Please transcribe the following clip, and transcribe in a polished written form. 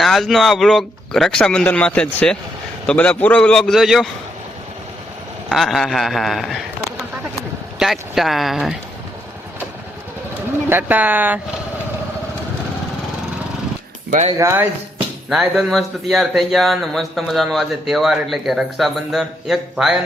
આજનો આ બ્લોગ રક્ષાબંધન માથે જ છે, તો બધા પૂરો બ્લોગ જોજો. હા હા હા હા, ટાટા ટાટા. બાય ગાઈઝ, નાય ધોઈને મસ્ત તૈયાર થઈ ગયા અને મસ્ત મજાનો આજે તહેવાર એટલે કે રક્ષાબંધન. એક ભાઈ.